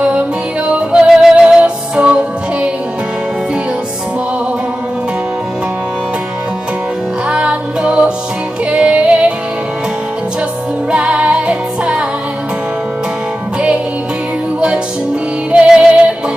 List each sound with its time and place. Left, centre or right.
0.7 s music: centre
7.2 s music: centre
10.9 s music: centre
15.5 s music: centre